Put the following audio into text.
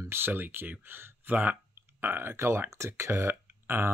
Silly Q. That, Galactica,